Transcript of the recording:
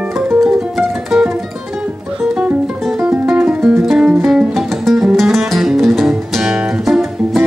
(no speech)